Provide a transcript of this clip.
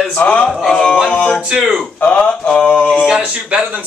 He's 1 for 2. Uh-oh. He's got to shoot better than